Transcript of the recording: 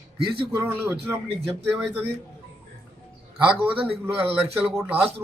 BC కులం వచ్చినప్పుడు నీకు చెప్తే ఏమవుతుంది? కాకపోతే నీకు లక్షల కోట్ల ఆస్తులు.